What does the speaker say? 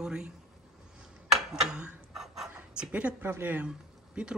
Да. Теперь отправляем Питеру.